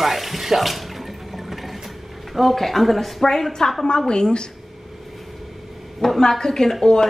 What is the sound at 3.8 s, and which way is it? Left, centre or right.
Speech, left.